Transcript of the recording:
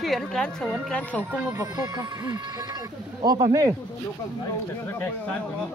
Khi an tlan chho kawng a va khawk a. Aw pahnih.